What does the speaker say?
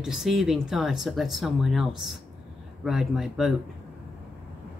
Deceiving thoughts that let someone else ride my boat.